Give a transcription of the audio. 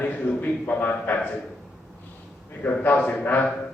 นี่คือวิ่งประมาณ 80 ไม่เกิน 90 นะ